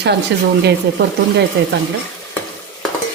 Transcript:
छान शिजवून घ्यायचं आहे, परतून घ्यायचं आहे चांगलं.